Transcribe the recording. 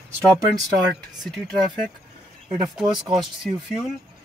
Stop and start city traffic. It of course costs you fuel.